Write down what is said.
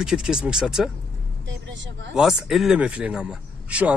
Hareket kesmek satı. Debriyaja bas. Bas, elleme freni ama. Şu an.